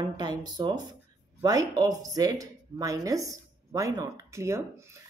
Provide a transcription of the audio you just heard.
Times of y of z minus y naught. Clear?